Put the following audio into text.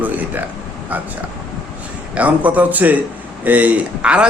এটা। আচ্ছা, এখন কথা হচ্ছে এই আর।